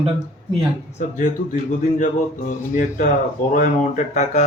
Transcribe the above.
নিয়ে আনবো। স্যার, যেহেতু দীর্ঘদিন যাবৎ উনি একটা বড় অ্যামাউন্টের টাকা।